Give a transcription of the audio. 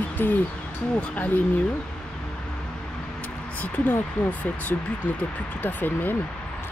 Lutter pour aller mieux, si tout d'un coup, en fait, ce but n'était plus tout à fait le même,